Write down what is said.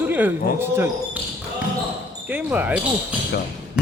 소리예요, 형 진짜 게임을 알고. 자.